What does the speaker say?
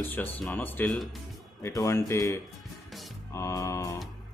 Use చేస్తున్నాను. Still ఎటువంటి